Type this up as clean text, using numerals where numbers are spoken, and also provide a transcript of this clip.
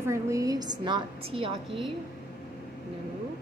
Differently, it's not Tiaki. No.